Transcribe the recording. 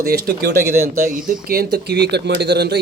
ಎಷ್ಟು ಕ್ಯೂಟ್ ಆಗಿದೆ ಅಂತ. ಇದಕ್ಕೆ ಅಂತ ಕಿವಿ ಕಟ್ ಮಾಡಿದಾರೆ ಅಂದ್ರೆ.